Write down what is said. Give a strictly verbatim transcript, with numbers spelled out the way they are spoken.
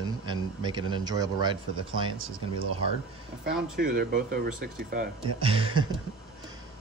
And make it an enjoyable ride for the clients is gonna be a little hard. I found two. They're both over sixty-five. Yeah.